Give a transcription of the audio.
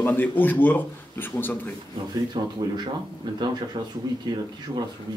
Demander aux joueurs de se concentrer. Alors Félix, on a trouvé le chat. Maintenant, on cherche la souris. Qui jouera la souris?